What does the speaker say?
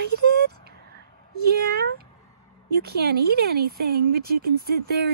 Yeah? You can't eat anything, but you can sit there.